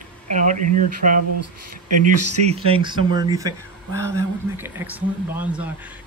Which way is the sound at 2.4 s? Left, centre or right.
Centre.